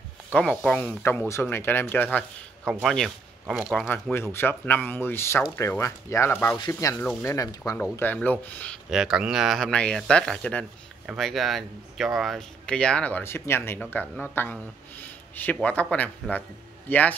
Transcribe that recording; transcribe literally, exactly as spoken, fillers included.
Có một con trong mùa xuân này cho anh em chơi thôi, không có nhiều, có một con thôi, nguyên thùng shop năm mươi sáu triệu á, giá là bao ship nhanh luôn, nếu anh em chỉ khoảng đủ cho em luôn. Thì cận hôm nay Tết rồi cho nên em phải cho cái giá nó gọi là ship nhanh thì nó nó tăng ship hỏa tốc anh em, là giá.